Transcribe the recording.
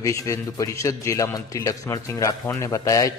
विश्व हिंदू परिषद जिला मंत्री लक्ष्मण सिंह राठौर ने बताया।